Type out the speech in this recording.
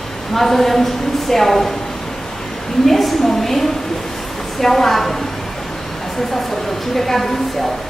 Nós olhamos para o céu. E nesse momento, o céu abre. A sensação que eu tive é que abriu o céu.